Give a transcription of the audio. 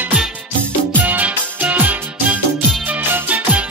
(no speech)